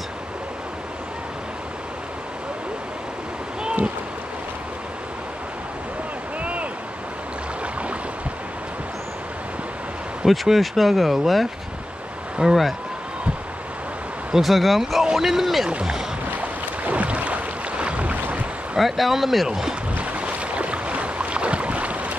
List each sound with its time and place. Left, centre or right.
3.6 s a sound: right
6.4 s a sound: right
10.2 s speech: centre
12.4 s speech: right
14.3 s speech: centre
16.3 s boat: right
18.8 s speech: centre
20.0 s boat: right